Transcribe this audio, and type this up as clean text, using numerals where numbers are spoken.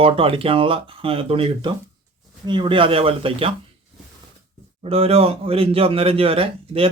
Bottom അടിക്കാനുള്ള തുണി കിട്ടും. ഇനി ഇവിടെ അതേപോലെ തയ്ക്കാം. ഇവിടെ ഒരു ഇഞ്ച് 1.5 ഇഞ്ച് വരെ ഇതേ.